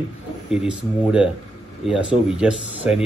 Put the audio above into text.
It is smoother. Yeah, so we just sand it.